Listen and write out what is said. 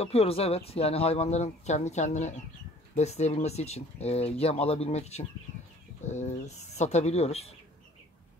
Yapıyoruz evet. Yani hayvanların kendi kendini besleyebilmesi için, yem alabilmek için satabiliyoruz.